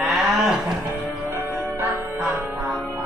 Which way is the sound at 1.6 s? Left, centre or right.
Right.